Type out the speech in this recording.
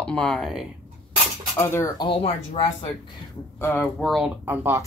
All my Jurassic World unboxing.